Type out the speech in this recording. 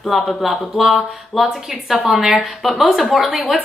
Blah, blah, blah, blah, blah. Lots of cute stuff on there. But most importantly, what's